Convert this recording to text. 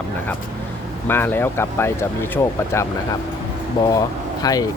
นะครับ มาแล้วกลับไปจะมีโชคประจำนะครับ บอไทย